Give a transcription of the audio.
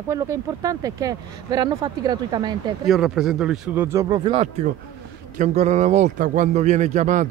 Quello che è importante è che verranno fatti gratuitamente. Io rappresento l'Istituto Zooprofilattico, che ancora una volta quando viene chiamato